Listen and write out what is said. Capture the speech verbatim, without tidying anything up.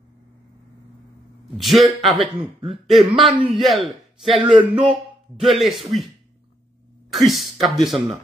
Dieu avec nous. Emmanuel, c'est le nom de l'Esprit. Christ kap descend.